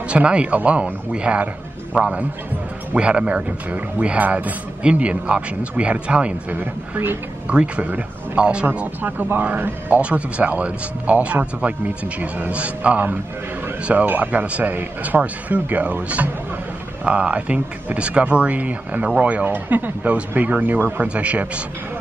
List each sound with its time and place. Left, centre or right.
0.1 s speech: centre
6.5 s speech: right
7.4 s speech: centre
9.0 s speech: right
21.1 s speech: right